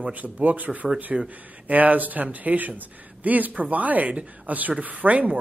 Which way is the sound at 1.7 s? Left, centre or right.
Right.